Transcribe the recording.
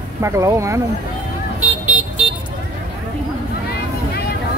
1គីឡូហ្មង?